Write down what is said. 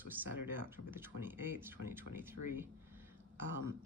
Was Saturday, October the 28th, 2023.